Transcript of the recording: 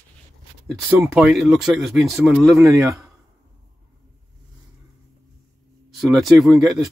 At some point it looks like there's been someone living in here. So let's see if we can get this